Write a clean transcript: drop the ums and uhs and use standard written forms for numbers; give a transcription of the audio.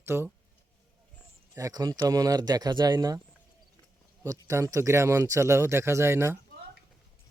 তো এখন তেমন আর দেখা যায় না, প্রত্যন্ত গ্রাম অঞ্চলেও দেখা যায় না।